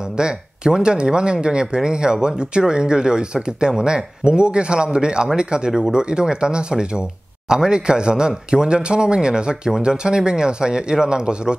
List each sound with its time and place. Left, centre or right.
0.2 s speech: right